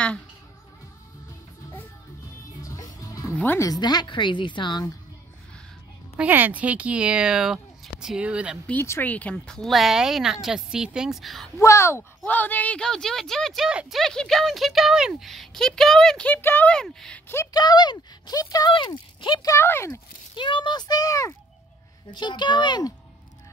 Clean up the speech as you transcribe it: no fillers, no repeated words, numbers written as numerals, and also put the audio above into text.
What is that crazy song? We're going to take you to the beach where you can play, not just see things. Whoa, whoa, there you go. Do it, do it, do it, do it. Keep going, keep going, keep going, keep going, keep going, keep going, keep going. You're almost there. Keep going.